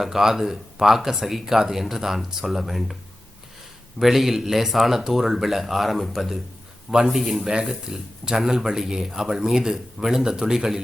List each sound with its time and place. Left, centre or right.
0.0 s speech: centre
4.0 s speech: centre
7.5 s speech: centre